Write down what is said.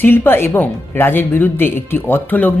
শিল্পা এবং রাজের বিরুদ্ধে একটি অর্থলগ্নি।